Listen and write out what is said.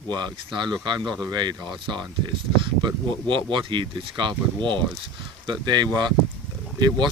works. Now look, I'm not a radar scientist, but what he discovered was that it wasn't.